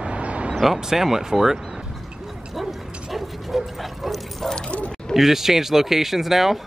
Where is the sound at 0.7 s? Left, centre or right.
Centre.